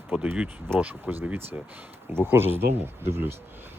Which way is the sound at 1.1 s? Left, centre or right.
Right.